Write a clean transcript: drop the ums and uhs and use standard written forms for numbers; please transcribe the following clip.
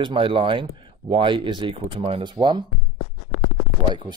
Here's my line, y is equal to minus 1, y equals